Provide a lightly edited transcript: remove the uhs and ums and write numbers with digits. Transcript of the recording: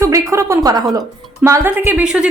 বৃক্ষরোপণ করা হলো। মালদা থেকে বিশ্বজিৎ।